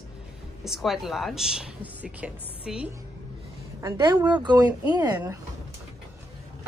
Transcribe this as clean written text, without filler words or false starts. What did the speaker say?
It's quite large, as you can see. And then we're going in.